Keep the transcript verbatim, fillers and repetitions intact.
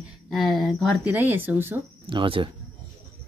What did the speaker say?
घरतिरै यसो उसो। हजुर।